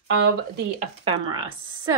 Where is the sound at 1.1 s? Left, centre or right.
Centre.